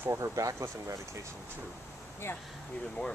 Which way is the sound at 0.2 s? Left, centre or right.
Right.